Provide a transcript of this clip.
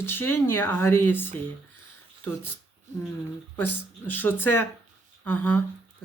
Увеличение агресії. Тут, що це, ага.